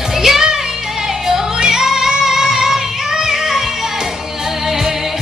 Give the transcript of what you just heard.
Yeah, oh yeah.